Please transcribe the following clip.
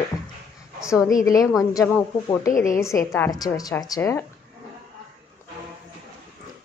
So வந்து இதுலேயும் கொஞ்சமாக உப்பு போட்டு இதையும் சேர்த்து அரைச்சி வச்சாச்சு.